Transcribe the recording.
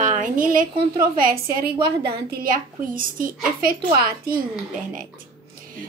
Online le controversie riguardanti gli acquisti effettuati in Internet.